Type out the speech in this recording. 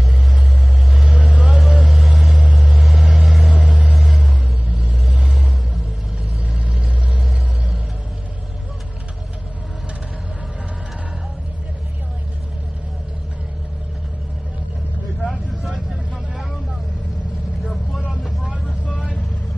Your foot on the driver's side.